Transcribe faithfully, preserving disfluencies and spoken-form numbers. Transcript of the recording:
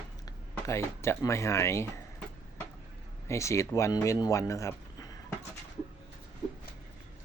ไก่จะไม่หาย ให้ฉีดวันเว้นวันนะครับ